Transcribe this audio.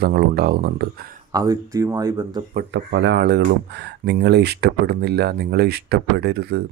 ഉണ്ടാകുന്നുണ്ട്. ആ വ്യക്തിയുമായി ബന്ധപ്പെട്ട പല ആളുകളും നിങ്ങളെ ഇഷ്ടപ്പെടുന്നില്ല, നിങ്ങളെ ഇഷ്ടപ്പെടരുത്.